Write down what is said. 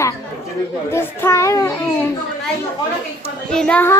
This time, you know how.